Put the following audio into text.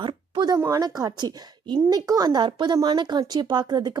அற்புதமான காட்சி. இன்றைக்கும் அந்த அற்புதமான காட்சியை பார்க்குறதுக்கு.